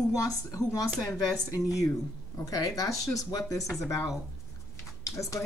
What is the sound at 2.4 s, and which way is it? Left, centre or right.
Speech, left.